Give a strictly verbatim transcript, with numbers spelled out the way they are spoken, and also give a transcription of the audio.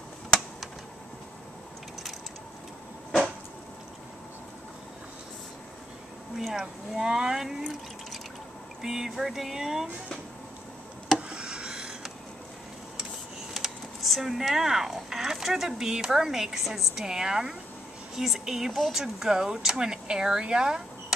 We have one beaver dam. So now, after the beaver makes his dam, he's able to go to an area.